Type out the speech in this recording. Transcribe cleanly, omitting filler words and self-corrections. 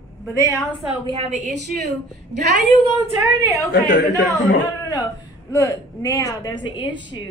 But then also we have an issue. How you gonna turn it? Okay, but no. Look, now there's an issue.